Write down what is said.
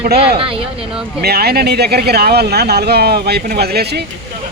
ఇప్పుడు అయ్యో నేను మీ ఆయన నీ దగ్గరికి రావాలనా నాలుగో వైపుని వదిలేసి?